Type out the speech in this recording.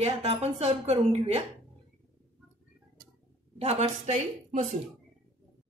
आता आपण सर्व करून घेऊया ढाबा स्टाईल मसूर.